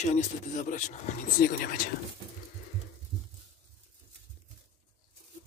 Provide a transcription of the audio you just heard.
Niestety zabrać, no nic z niego nie będzie.